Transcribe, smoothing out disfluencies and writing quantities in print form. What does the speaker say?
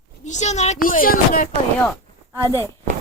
미션을 할 거예요. 미션을 할 거예요. 아, 네.